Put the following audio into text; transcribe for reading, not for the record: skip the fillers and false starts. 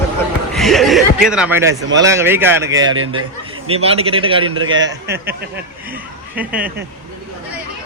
Keerthana mind voice முதல்ல அங்கே வெயிக்கா எனக்கு அப்படின்ட்டு. நீ பாட்டு கிட்ட கிட்ட காட்டிட்டு இருக்க.